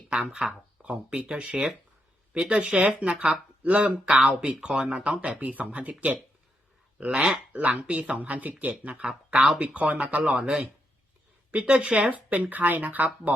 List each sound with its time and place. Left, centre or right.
0.1 s speech: centre
0.8 s speech: right